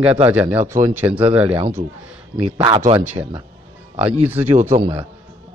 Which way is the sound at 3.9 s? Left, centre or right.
Right.